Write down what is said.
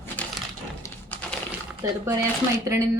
तर बऱ्याच मैत्रिणींना.